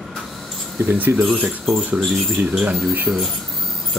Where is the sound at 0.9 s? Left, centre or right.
Right.